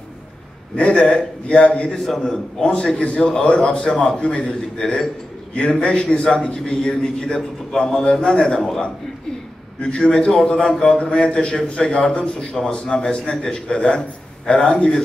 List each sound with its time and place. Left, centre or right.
0.7 s a man's voice: left
2.0 s a man's voice: centre
2.7 s a man's voice: left
9.8 s a man's voice: left